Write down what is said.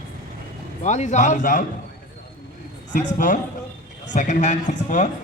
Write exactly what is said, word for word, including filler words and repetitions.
Ball is Ball is out. Six four. Second hand six four.